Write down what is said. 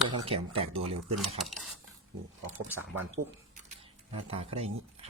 ช่วยให้น้ำแข็งแตกตัวเร็วขึ้นนะครับ นี่พอครบ3วันปุ๊บ หน้าตาก็ได้อย่างนี้